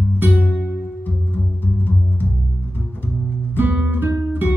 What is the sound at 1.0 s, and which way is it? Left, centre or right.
Music, left.